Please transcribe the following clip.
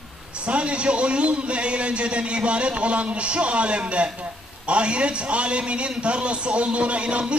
Sadece oyun ve eğlenceden ibaret olan şu alemde ahiret aleminin tarlası olduğuna inanmış.